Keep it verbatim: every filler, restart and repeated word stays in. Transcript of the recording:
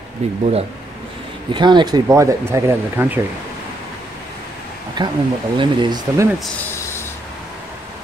Big Buddha. You can't actually buy that and take it out of the country. I can't remember what the limit is. The limit's